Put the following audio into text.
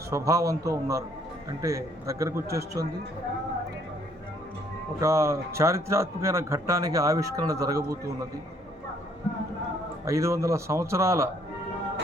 స్వభావంతో ఉన్నారు. అంటే దగ్గరకు వచ్చేస్తుంది, ఒక చారిత్రాత్మకమైన ఘట్టానికి ఆవిష్కరణ జరగబోతున్నది. 500 సంవత్సరాల.